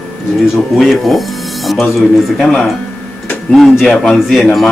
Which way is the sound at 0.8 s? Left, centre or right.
Centre.